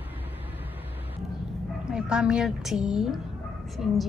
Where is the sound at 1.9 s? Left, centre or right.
Centre.